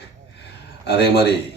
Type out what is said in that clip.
அதே மாதிரி.